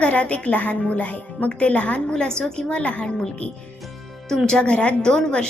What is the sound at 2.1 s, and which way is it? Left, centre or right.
A woman's voice, left.